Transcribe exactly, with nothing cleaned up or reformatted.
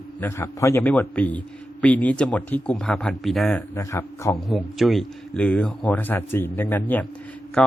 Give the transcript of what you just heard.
นะครับ เพราะยังไม่หมดปี ปีนี้จะหมดที่กุมภาพันธ์ปีหน้านะครับของฮวงจุ้ยหรือโหราศาสตร์จีน ดังนั้นเนี่ยก็